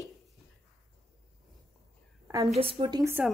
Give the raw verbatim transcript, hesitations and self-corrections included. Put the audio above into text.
I'm just putting some.